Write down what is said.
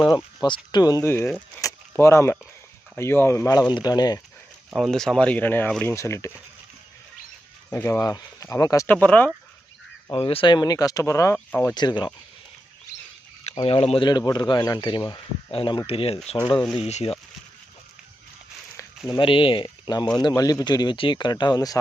First வந்து பொறாமை, ஐயோ அவன் மேலே வந்துட்டானே, அவன் வந்து சம்பாதிக்கிறானே அப்படின்னு சொல்லிட்டு. ஓகேவா? அவன் கஷ்டப்படுறான், அவன் விவசாயம் பண்ணி கஷ்டப்படுறான், அவன் வச்சுருக்கிறான். அவன் எவ்வளோ முதலீடு போட்டிருக்கான் என்னன்னு தெரியுமா? அது நமக்கு தெரியாது. சொல்கிறது வந்து ஈஸி தான். இந்த மாதிரி நம்ம வந்து மல்லிகைப்பூ செடி வச்சு கரெக்டாக வந்து.